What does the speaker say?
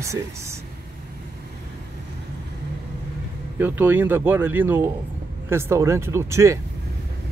Vocês. Eu estou indo agora ali no restaurante do Tchê.